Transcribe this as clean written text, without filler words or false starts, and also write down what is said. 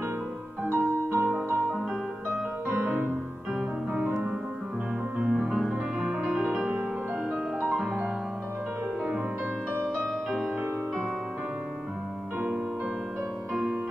(no speech)